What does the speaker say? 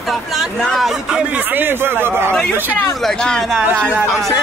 Nah, you can't be saying shit like that. But she do, like, nah. I'm saying.